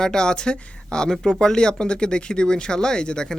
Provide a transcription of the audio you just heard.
আছে, আমি প্রপারলি আপনাদেরকে দেখিয়ে দেবো ইনশাল্লাহ। এই যে দেখেন।